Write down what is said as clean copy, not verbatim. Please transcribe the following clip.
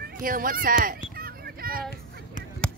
Caitlin, what set?